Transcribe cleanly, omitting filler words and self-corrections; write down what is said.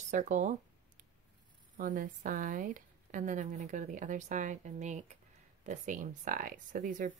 Circle on this side, and then I'm going to go to the other side and make the same size. So these are